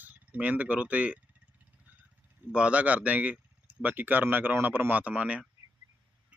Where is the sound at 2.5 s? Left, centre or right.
Centre.